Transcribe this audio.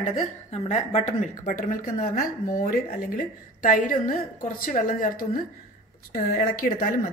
വേണ്ടത് നമ്മുടെ butter milk. Butter milk എന്ന് പറഞ്ഞാൽ മോര് അല്ലെങ്കിൽ തൈരൊന്ന് കുറച്ച് വെള്ളം ചേർത്തൊന്ന് ഇളക്കിയെടുത്താലും മതി.